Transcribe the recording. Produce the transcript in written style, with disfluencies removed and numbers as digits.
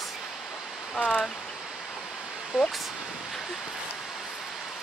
Кокс.